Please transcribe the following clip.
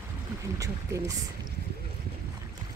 Bugün çok deniz.